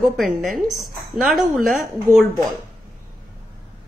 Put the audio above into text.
பெண்டன்ஸ், நடுவுல கோல்ட் பால்.